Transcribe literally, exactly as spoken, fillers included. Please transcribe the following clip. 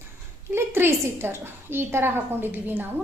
ಇಲ್ಲಿ three seater ಈ ಥರ ಹಾಕೊಂಡಿದ್ದೀವಿ ನಾವು.